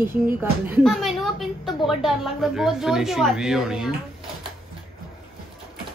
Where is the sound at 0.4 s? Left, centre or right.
Centre.